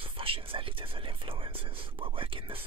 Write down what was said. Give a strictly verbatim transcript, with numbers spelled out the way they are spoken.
Fashion editors and influencers were working the